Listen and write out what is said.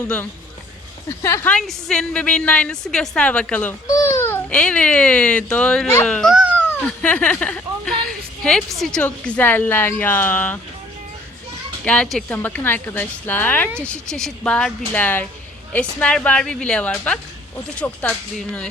Buldum. Hangisi senin bebeğinin aynısı, göster bakalım. Bu. Evet, doğru. Ondan işte. Hepsi çok güzeller ya. Gerçekten bakın arkadaşlar. Çeşit çeşit Barbie'ler. Esmer Barbie bile var bak. O da çok tatlıymış.